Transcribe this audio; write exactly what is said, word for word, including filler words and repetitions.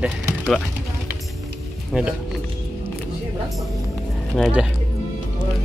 Deh, dua. Ini dua. Ini aja.